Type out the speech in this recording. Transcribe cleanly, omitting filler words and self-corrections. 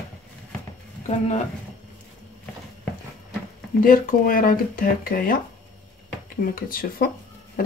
كندير كويره قد هكايا كما كتشوفوا.